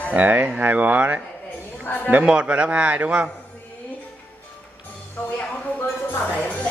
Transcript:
Đấy, hai bó đấy. Lớp 1 và lớp 2 đúng không?